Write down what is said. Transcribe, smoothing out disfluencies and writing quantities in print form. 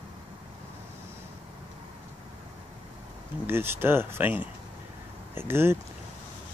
Good stuff, ain't it? That good?